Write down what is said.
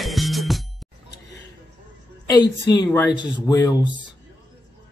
18 Righteous Wills.